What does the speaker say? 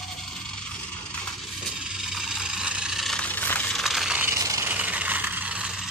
(no speech)